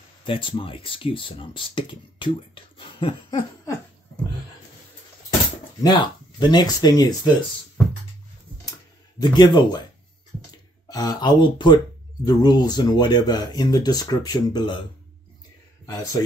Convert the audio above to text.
That's my excuse, and I'm sticking to it. Now, the next thing is this. The giveaway. I will put the rules and whatever in the description below. So